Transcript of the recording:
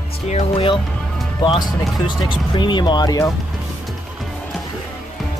Steering wheel, Boston Acoustics premium audio.